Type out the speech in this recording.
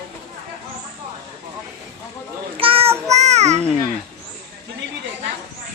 อืม ที่นี่มีเด็กนะ